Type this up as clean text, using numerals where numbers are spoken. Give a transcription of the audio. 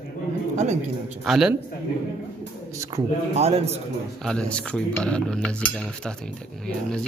Allen key ናቸው። Allen screw። Allen screw። Allen screw ይባላሉ። እነዚህ ለመፍታት ነው የሚጠቅሙ። እነዚህ።